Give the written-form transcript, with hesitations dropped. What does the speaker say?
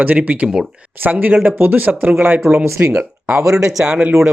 പ്രചരിപ്പിക്കുമ്പോൾ സംഘികളുടെ പൊതുശത്രുക്കളായിട്ടുള്ള മുസ്ലിങ്ങൾ അവരുടെ ചാനലിലൂടെ